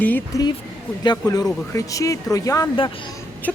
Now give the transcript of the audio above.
Літрів для кольорових речей, троянда.